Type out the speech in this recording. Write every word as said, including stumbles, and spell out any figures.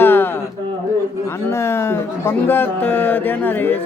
अन्न पंगत देणारे.